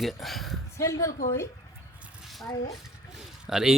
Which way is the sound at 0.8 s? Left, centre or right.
Left.